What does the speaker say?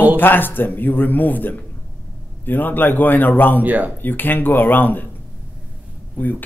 Don't pass them, you remove them. You're not like going around it. You can't go around it. You